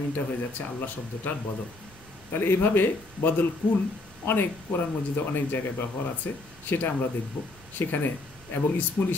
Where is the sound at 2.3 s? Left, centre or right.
Left.